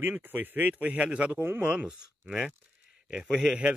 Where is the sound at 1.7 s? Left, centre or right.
Right.